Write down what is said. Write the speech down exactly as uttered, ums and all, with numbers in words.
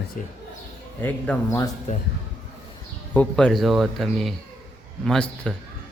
છે, એકદમ મસ્ત. ઉપર જુઓ તમે, મસ્ત.